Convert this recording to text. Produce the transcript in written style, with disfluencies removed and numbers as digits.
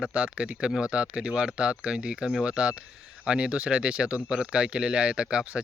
वाढतात, कधी कमी होतात, कधी वाढतात, कधी कमी होतात. आणि दुसऱ्या देशातून परत काय केलेले आहे तर कापसाचे.